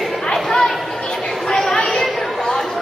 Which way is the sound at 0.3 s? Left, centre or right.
Centre.